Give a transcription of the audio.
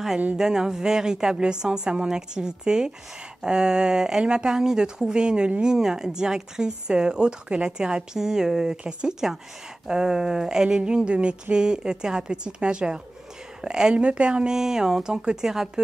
Elle donne un véritable sens à mon activité. Elle m'a permis de trouver une ligne directrice autre que la thérapie classique. Elle est l'une de mes clés thérapeutiques majeures. Elle me permet, en tant que thérapeute,